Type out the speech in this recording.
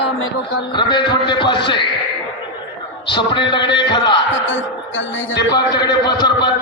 मेरे को कल रमेश मुंडे 500, स्वप्नील दगडे 1000, कल नहीं। दीपक दगडे 500 रुपये.